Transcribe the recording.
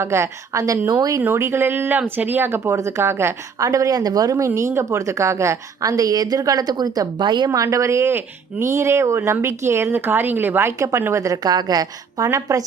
அந்த நோய் நொடிகளெல்லாம் சரியாக போகிறதுக்காக ஆண்டவரே, அந்த வறுமை நீங்க போகிறதுக்காக, அந்த எதிர்காலத்தை குறித்த பயம் ஆண்டவரே நீரே ஒரு நம்பிக்கையை இருந்து காரியங்களை வாய்க்க பண்ணுவதற்காக, பண.